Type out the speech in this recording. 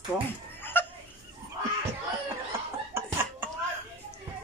Wrong.